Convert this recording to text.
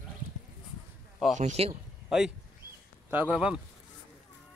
Ó. Contigo? Aí. Tá gravando?